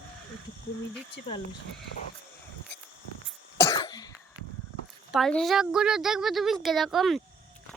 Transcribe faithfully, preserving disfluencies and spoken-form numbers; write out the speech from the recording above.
একটু কমিয়ে দিচ্ছি পালং শাক। পালং শাকগুলো দেখবে তুমি কিরকম।